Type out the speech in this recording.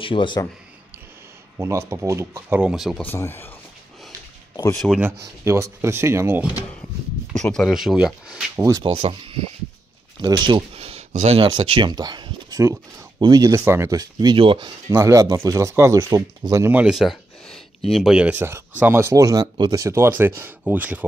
Получилось у нас по поводу коромысел, пацаны. Хоть сегодня и воскресенье, но что-то решил я, выспался. Решил заняться чем-то. Всё увидели сами. То есть видео наглядно, то есть рассказываю, чтобы занимались и не боялись. Самое сложное в этой ситуации вышлифовать.